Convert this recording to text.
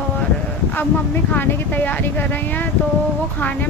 और अब मम्मी खाने की तैयारी कर रही हैं, तो वो खाने।